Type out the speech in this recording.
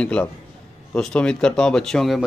Club. दोस्तों उम्मीद करता हूँ अच्छे होंगे।